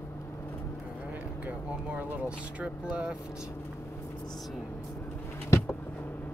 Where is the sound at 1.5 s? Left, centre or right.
Right.